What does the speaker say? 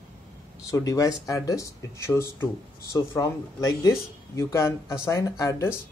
So device address, it shows 2. So from like this you can assign address.